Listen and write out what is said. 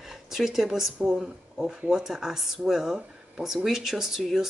3 tablespoons of water as well, but we chose to use